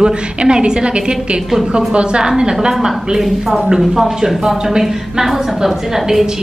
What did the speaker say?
Luôn. Em này thì sẽ là cái thiết kế quần không có giãn nên là các bác mặc lên form đúng form chuẩn form cho mình. Mã của sản phẩm sẽ là D9.